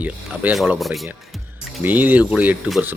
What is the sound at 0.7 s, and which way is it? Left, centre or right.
Speech, centre.